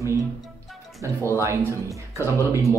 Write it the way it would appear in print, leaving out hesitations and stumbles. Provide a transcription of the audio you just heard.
Me than for lying to me, because I'm gonna be more.